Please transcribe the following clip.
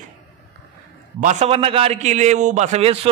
బసవన్న గారికి లేవు, బసవేశ్వర.